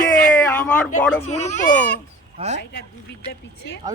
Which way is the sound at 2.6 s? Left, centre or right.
Left.